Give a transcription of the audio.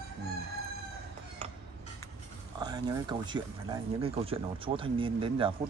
Ừ. Những cái câu chuyện phải đây, những cái câu chuyện của một số thanh niên đến giờ phút.